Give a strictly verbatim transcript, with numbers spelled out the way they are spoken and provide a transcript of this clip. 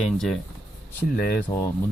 이제 실내에서 문.